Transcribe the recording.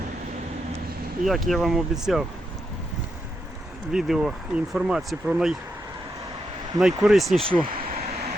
Як я вам обіцяв, відео і інформацію про найкориснішу.